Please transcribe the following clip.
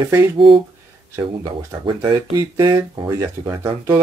Facebook, segundo a vuestra cuenta de Twitter, como veis ya estoy conectado en todas.